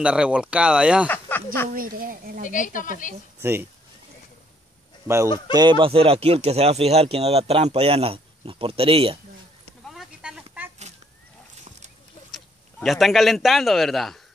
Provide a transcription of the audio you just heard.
Anda revolcada ya. Yo miré en la boca. Sí. Va, usted va a ser aquí el que se va a fijar quien haga trampa allá en las porterías. Nos vamos a quitar los tacos. Ya están calentando, ¿verdad?